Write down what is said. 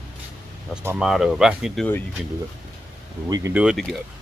That's my motto. If I can do it, you can do it. We can do it together.